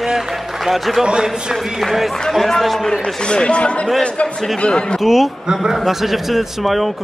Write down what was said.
Na dziewiątej edycji Positive Ways jesteśmy również i my. My, czyli wy. Tu nasze dziewczyny trzymają.